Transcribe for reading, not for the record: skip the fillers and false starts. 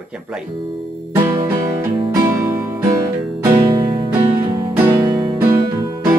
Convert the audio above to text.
Can play.